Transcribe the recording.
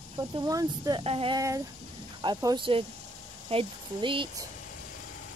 But the ones that I had, I posted, had to delete.